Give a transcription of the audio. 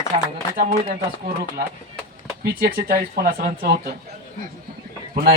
छान होतं, त्याच्यामुळे त्यांचा स्कोर रोखला. पिच 140-50 रनचं होतं. पुन्हा.